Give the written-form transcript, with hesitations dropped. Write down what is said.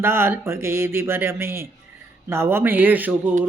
ആനന്ദാത്മകേതി പരമേ നവമേഷു.